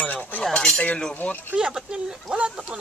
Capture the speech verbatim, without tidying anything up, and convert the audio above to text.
Kuya, Paghintay yung lumot. kuya, ba't nyo, wala, ba't wala?